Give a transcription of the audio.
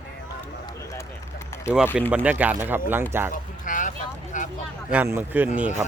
ถือว่าเป็นบรรยากาศนะครับ หลังจาก งานเมื่อคืนนี้ครับ